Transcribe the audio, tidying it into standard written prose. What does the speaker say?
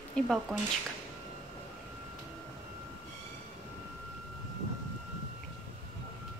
И балкончик.